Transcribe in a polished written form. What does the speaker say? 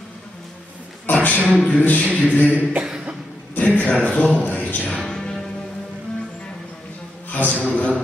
Akşam güneşi gibi tekrar doğmayacağım. Hasan'dan.